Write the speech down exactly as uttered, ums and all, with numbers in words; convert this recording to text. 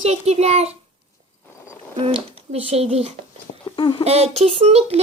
Teşekkürler. Hmm, bir şey değil. Ee, kesinlikle.